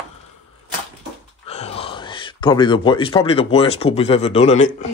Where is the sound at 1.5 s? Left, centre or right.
Centre.